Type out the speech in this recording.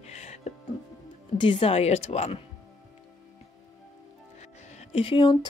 desired one. If you want